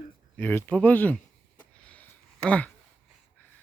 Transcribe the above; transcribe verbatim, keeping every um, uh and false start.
Evet babacığım. Ah.